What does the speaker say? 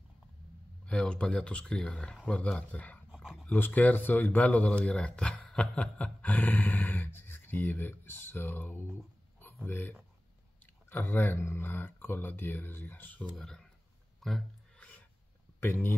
Ho sbagliato a scrivere, guardate, lo scherzo, il bello della diretta. Si scrive Sovereign con la dieresi, Sovereign. Pennino.